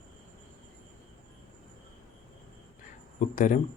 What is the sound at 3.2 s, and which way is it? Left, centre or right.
Speech, left.